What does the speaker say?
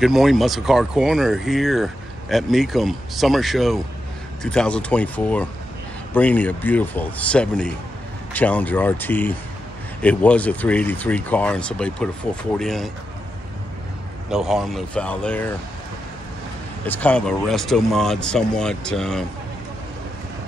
Good morning, Muscle Car Corner here at Mecum Summer Show 2024, bringing you a beautiful 70 Challenger RT. It was a 383 car and somebody put a 440 in it. No harm, no foul there. It's kind of a resto mod somewhat.